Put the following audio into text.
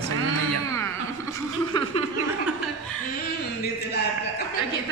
Según ella. Dice la otra. Aquí.